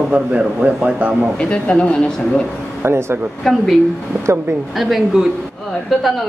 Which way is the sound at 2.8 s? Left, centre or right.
Right.